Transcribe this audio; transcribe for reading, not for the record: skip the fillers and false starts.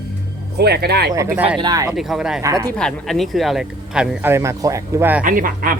Coax ก็ได้ Coax ก็ได้ Optical ก็ได้ Optical ก็ได้ แล้วที่ผ่านมาอันนี้คืออะไรผ่านอะไรมา coax หรือว่า อันนี้ผ่าน